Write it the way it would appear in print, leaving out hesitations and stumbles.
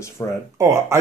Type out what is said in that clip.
Fred. Oh, I